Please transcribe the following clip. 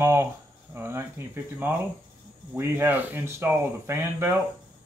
1950 model. We have installed the fan belt.